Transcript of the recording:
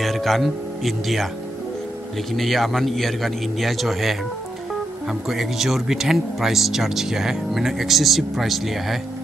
Airgun India. लेकिन ये अमन airgun India जो है हमको exorbitant price charge किया है, मैंने एक्सेसिव प्राइस लिया है।